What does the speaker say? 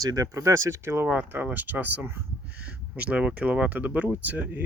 Йде про 10 кВт, але з часом, можливо, кіловати доберуться і.